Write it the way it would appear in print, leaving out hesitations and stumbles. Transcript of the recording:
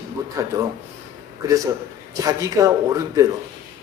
못하죠. 그래서 자기가 옳은 대로.